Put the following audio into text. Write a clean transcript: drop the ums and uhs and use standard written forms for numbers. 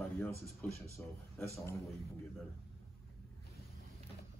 Else is pushing. So that's the only way you can get better.